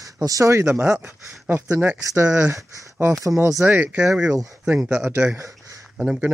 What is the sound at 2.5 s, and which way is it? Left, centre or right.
Speech, right.